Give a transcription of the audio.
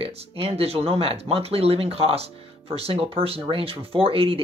And digital nomads. Monthly living costs for a single person range from $480 to